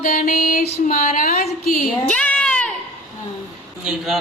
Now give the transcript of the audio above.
గణేష్ మహారాజ్ కి. జై.